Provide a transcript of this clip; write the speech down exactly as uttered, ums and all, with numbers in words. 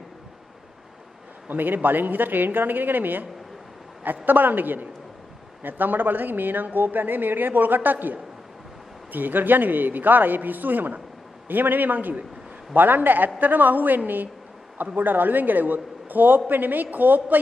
මම කියන්නේ බලෙන් හිත ට්‍රේන් කරන්න කියන එක නෙමෙයි ඈ. ඇත්ත බලන්න කියන එක. නැත්තම් මට බලත හැකි මේ නම් කෝප්පයක් නෙමෙයි මේකට කියන්නේ පොල් කට්ටක් කියලා. ඉතින් ඒක කියන්නේ මේ විකාරයි, ඒ පිස්සු එහෙමනම්. එහෙම නෙමෙයි මං කිව්වේ. බලන්න ඇත්තටම අහුවෙන්නේ අපි පොඩ්ඩක් රළුවෙන් ගැලෙව්වොත් කෝප්පේ නෙමෙයි කෝප්ප.